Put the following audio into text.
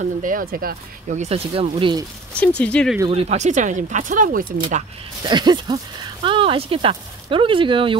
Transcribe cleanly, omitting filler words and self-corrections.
었는데요. 제가 여기서 지금 우리 침 질질 흘리고 우리 박 실장을 지금 다 쳐다보고 있습니다. 자, 그래서 아, 맛있겠다. 요렇게 지금.